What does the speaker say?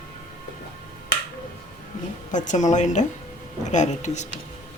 പച്ചമുളകിന്റെ ഒരു അര ടീസ്പൂൺ.